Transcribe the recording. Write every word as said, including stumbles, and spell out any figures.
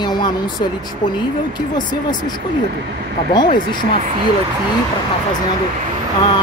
Um anúncio ali disponível que você vai ser escolhido, tá bom? Existe uma fila aqui para estar fazendo a